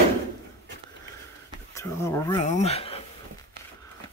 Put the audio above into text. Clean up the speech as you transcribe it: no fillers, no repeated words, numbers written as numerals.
Through a little room.